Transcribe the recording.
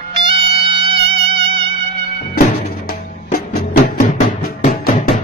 (no speech)